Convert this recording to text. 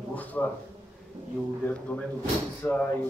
Društva i u domenu biznisa i u